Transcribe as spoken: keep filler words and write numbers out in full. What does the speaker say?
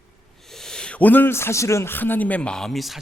오늘 사실은 하나님의 마음이 사실